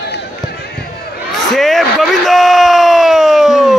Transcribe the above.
Save Govinda.